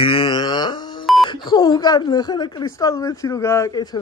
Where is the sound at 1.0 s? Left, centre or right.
Centre.